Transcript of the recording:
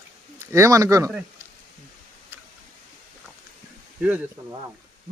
ఏమనుకోను. Video చేస్తానువా?